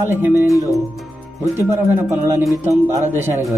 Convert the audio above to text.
హెమెలిన్లు వృత్తిపరమైన పనుల నిమిత్తం భారతదేశానికి.